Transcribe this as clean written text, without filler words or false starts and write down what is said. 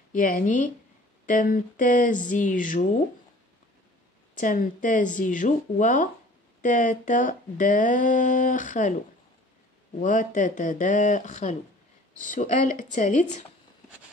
يعني تمتزج وتتداخل. السؤال الثالث.